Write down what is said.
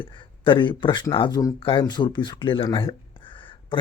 तरी प्रश्न अजून कायमस्वरूपी सुटलेला नाही.